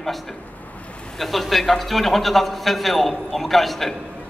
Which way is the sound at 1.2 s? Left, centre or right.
Centre.